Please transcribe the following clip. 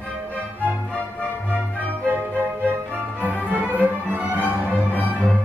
(no speech)